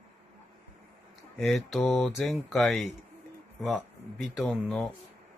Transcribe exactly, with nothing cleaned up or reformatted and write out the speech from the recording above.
えーと、前回はビトンの。